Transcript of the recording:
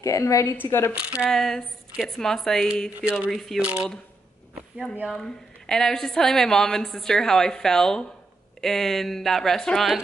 Getting ready to go to press, get some acai, feel refueled. Yum, yum. And I was just telling my mom and sister how I fell in that restaurant.